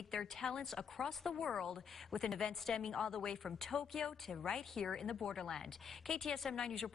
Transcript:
Their talents across the world with an event stemming all the way from Tokyo to right here in the borderland. KTSM 9 News.